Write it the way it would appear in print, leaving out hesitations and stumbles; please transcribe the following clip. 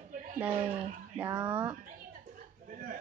Đây, đó.